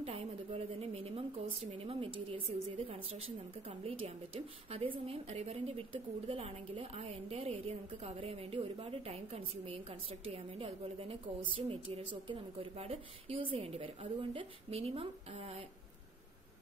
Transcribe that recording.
Time അതുപോലെ തന്നെ minimum cost, minimum materials use ചെയ്ത് കൺസ്ട്രക്ഷൻ നമുക്ക് കംപ്ലീറ്റ് ചെയ്യാൻ പറ്റും. അതേസമയം റിവറിന്റെ വിഡ്ത്ത് കൂടുതലാണെങ്കിൽ ആ എൻറ്റയർ ഏരിയ നമുക്ക് കവർ ചെയ്യാൻ വേണ്ടി ഒരുപാട് ടൈം കൺസ്യൂം ചെയ്യും കൺസ്ട്രക്ട് ചെയ്യാൻ വേണ്ടി. അതുപോലെ തന്നെ കോസ്റ്റും മെറ്റീരിയൽസും ഒക്കെ നമുക്ക് ഒരുപാട് യൂസ് ചെയ്യേണ്ടി വരും. അതുകൊണ്ട് മിനിമം